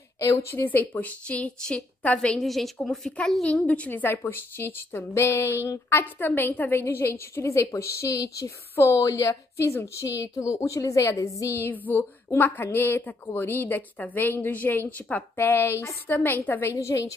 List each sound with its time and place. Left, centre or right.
0.2 s a woman's voice: left
0.6 s a woman's voice: left
2.4 s a woman's voice: centre
3.4 s a woman's voice: centre; by 8.5 s left
8.7 s a woman's voice: left
11.6 s a woman's voice: left
12.0 s a woman's voice: left
15.3 s a woman's voice: left